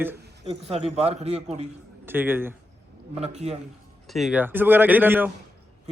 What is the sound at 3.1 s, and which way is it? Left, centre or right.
Speech, centre.